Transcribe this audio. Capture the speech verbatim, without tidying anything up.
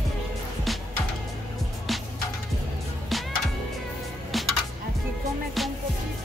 Aquí come con poquito.